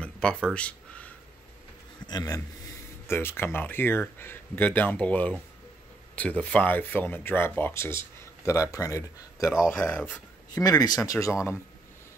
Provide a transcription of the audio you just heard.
Buffers, and then those come out here and go down below to the 5 filament dry boxes that I printed that all have humidity sensors on them.